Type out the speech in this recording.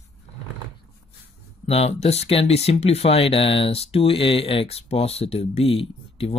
Now this can be simplified as 2ax positive b divided